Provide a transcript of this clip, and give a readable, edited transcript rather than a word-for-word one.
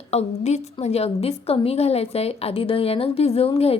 अगदीच म्हणजे अगदीच कमी घालायचं आहे. आधी दह्यानंच भिजवून घ्यायचं.